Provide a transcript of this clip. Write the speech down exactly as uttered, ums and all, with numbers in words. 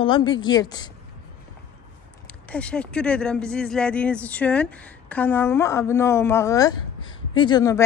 Olan bir yerdir. Təşəkkür edirəm bizi izlədiyiniz üçün. Kanalıma abunə olmağı, videonu.